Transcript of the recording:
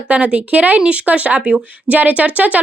નથી, ખેરાએ નિષ્કર્ષ આપ્યું. જ્યારે ચર્ચા ચાલુ.